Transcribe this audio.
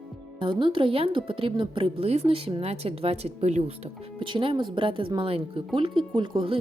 На одну троянду потрібно приблизно 17-20 пелюсток. Починаємо збирати з маленької кульки, кульку глину.